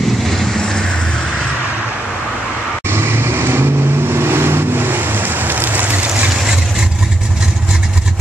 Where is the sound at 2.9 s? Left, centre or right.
Right.